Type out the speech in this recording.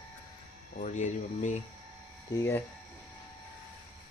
और ये रही मम्मी, ठीक है।